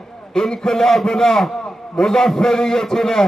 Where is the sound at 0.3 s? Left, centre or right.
Centre.